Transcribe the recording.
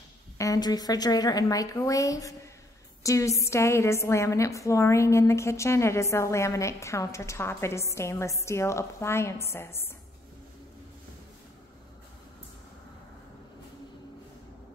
And refrigerator and microwave do stay. It is laminate flooring in the kitchen. It is a laminate countertop. It is stainless steel appliances.